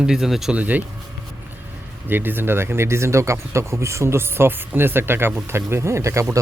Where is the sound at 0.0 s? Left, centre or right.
Centre.